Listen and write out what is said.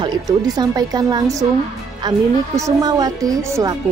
Hal itu disampaikan langsung Amini Kusumawati selaku